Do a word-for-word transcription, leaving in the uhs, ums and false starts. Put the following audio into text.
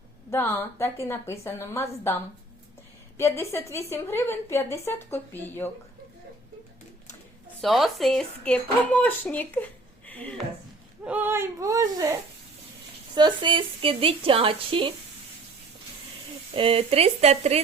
Да, так і написано. Маасдам. п'ятдесят вісім гривень п'ятдесят копійок. Сосиски, помощник. Ой, Боже. Сосиски дитячі. Е, триста три.